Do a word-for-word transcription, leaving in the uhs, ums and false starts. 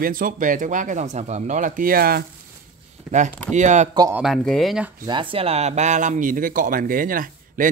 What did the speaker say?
Bên shop về cho các bác cái dòng sản phẩm đó là cái đây, cái cọ bàn ghế nhá. Giá sẽ là ba mươi lăm nghìn cái cọ bàn ghế như này. Lên.